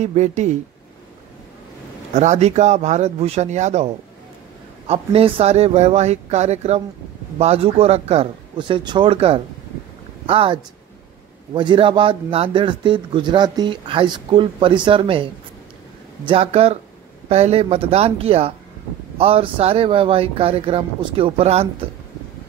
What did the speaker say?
बेटी राधिका भारत भूषण यादव अपने सारे वैवाहिक कार्यक्रम बाजू को रखकर, उसे छोड़कर आज वजीराबाद नांदेड़ स्थित गुजराती हाई स्कूल परिसर में जाकर पहले मतदान किया और सारे वैवाहिक कार्यक्रम उसके उपरांत।